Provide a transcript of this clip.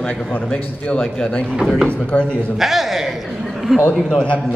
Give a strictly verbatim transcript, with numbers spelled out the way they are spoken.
Microphone. It makes it feel like uh, nineteen thirties McCarthyism. Hey! All, even though it happened.